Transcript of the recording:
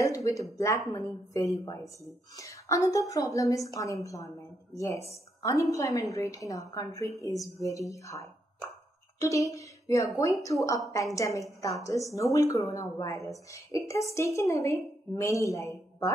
Dealt with black money very wisely. Another problem is unemployment. Yes, unemployment rate in our country is very high. Today, we are going through a pandemic, that is novel coronavirus. It has taken away many lives, but